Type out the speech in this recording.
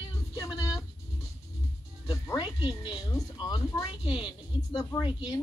News coming up. The breaking news on Breakin'. It's the Breakin'